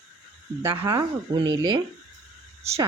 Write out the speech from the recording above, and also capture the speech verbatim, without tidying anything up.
दहा गुणिले चार.